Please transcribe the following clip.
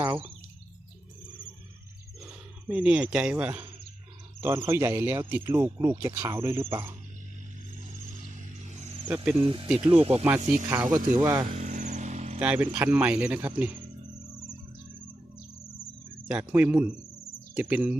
าว ไม่แน่ใจว่า ตอนเขาใหญ่แล้วติดลูกลูกจะขาวด้วยหรือเปล่า ถ้าเป็นติดลูกออกมาสีขาวก็ถือว่า กลายเป็นพันธุ์ใหม่เลยนะครับนี่ จากห้วยมุ่น จะเป็น